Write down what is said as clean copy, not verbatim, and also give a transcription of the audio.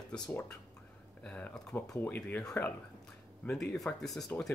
Jättesvårt att komma på idéer själv. Men det är ju faktiskt, det står till.